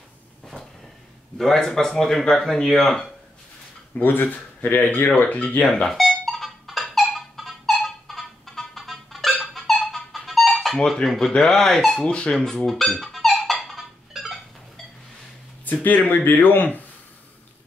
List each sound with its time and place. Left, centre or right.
1.4 s speech: centre
4.0 s speech: left
5.9 s music: centre
7.0 s a sound: centre
11.1 s speech: centre
12.1 s speech: left
12.4 s speech: centre
13.0 s music: centre
14.1 s a sound: centre
15.6 s speech: left